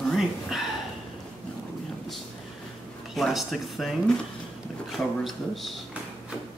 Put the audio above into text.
All right, now we have this plastic thing that covers this.